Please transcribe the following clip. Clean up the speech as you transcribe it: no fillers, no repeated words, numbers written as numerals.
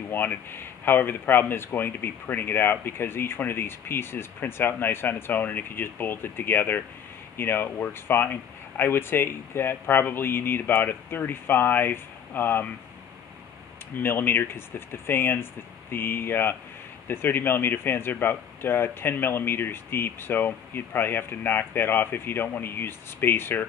Wanted. However, the problem is going to be printing it out because each one of these pieces prints out nice on its own, and if you just bolt it together, you know, it works fine. I would say that probably you need about a 35 millimeter, because the fans, the 30 millimeter fans are about 10 millimeters deep, so you'd probably have to knock that off if you don't want to use the spacer.